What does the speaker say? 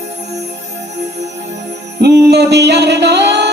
নদিয়ার।